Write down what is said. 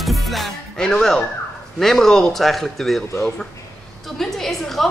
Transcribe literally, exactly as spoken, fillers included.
Hey Noël, nemen robots eigenlijk de wereld over? Tot nu toe is een robot.